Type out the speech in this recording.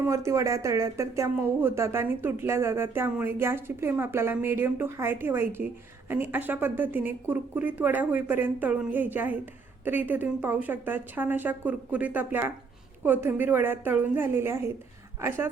वरती वड्या तळल्या तर त्या मऊ होतात आणि तुटल्या जातात. त्यामुळे गॅसची फ्लेम आपल्याला मीडियम टू हाय ठेवायची आणि अशा पद्धतीने कुरकुरीत वड्या होईपर्यंत तळून घ्यायच्या आहेत. तर इथे तुम्ही पाहू शकता, छान अशा कुरकुरीत आपल्या कोथिंबीर वड्या तळून झालेल्या आहेत. अशाच.